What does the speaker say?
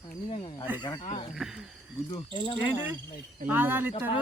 నిజంగా. అది కరెక్ట్. గుద్దు. ఏంటి? పాదాలు ఇస్తారు.